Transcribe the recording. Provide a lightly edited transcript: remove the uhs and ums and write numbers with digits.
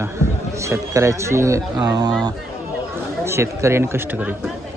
शेतकरी आणि कष्टकरी.